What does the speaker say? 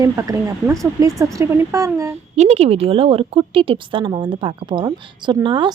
Time பார்க்குறீங்க அப்படின்னா so please subscribe பண்ணி பாருங்கள். இன்றைக்கி வீடியோவில் ஒரு குட்டி டிப்ஸ் தான் நம்ம வந்து பார்க்க போகிறோம். ஸோ நான்